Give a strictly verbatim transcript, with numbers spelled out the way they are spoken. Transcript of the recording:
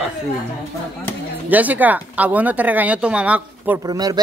Sí. Jessica, ¿a vos no te regañó tu mamá por primera vez?